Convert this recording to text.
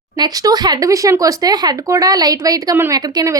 Next head విషయానికి వస్తే head కూడా లైట్ వెయిట్ గా మనం ఎక్కడికైనా.